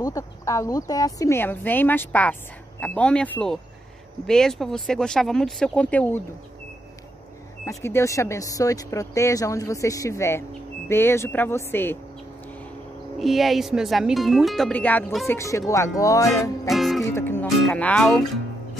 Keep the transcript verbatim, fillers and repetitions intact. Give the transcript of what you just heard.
Luta, a luta é assim mesmo, vem, mas passa. Tá bom, minha flor? Um beijo pra você, gostava muito do seu conteúdo. Mas que Deus te abençoe, te proteja onde você estiver. Beijo pra você. E é isso, meus amigos. Muito obrigado você que chegou agora, tá inscrito aqui no nosso canal.